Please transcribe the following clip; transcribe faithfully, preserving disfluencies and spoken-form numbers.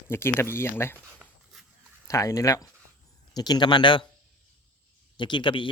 อย่ากินกับอีเอียงเลย ถ่ายอยู่นี่แล้ว อย่ากินกับมันเด้อ อย่ากินกับอี